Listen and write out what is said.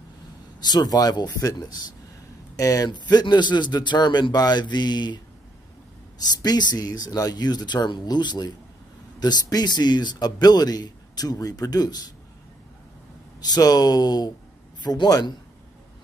Survival fitness. And fitness is determined by the species, and I use the term loosely, the species' ability to reproduce. So, for one,